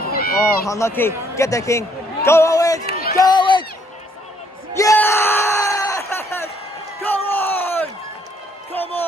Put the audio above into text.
Oh, unlucky. Get there, King. Go, Owens! Go, Owens! Yes! Come on! Come on!